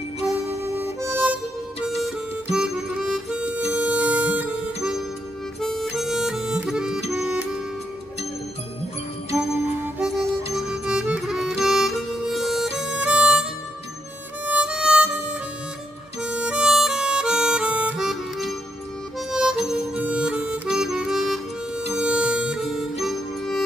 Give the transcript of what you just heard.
(no speech)